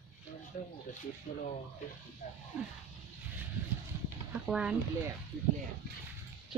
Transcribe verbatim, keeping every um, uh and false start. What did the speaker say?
เพิ่มกับสิบกิโล ผักหวาน ชุดแรกชุดแรก